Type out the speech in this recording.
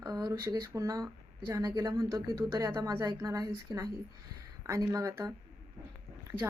ऋषिकेश पुन्हा जानकीला म्हणतो की तू तरी आता माझं ऐकणार आहेस की नाही? आणि मग आता.